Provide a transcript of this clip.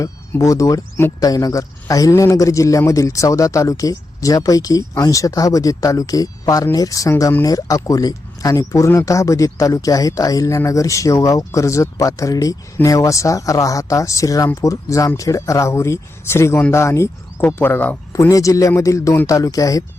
बोदवड, मुक्ताईनगर. अहिल्यानगर जिल्ह्यामधील 14 तालुके, ज्यापैकी अंशतः बाधित तालुके पारनेर, संगमनेर, अकोले आणि पूर्णतः बाधित तालुके आहेत अहिल्यानगर, शेवगाव, कर्जत, पाथर्डी, नेवासा, राहाता, श्रीरामपूर, जामखेड, राहुरी, श्रीगोंदा आणि कोपरगाव. पुणे जिल्ह्यामधील 2 तालुके आहेत.